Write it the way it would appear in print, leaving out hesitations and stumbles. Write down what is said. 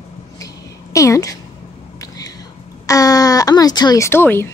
And I'm going to tell you a story.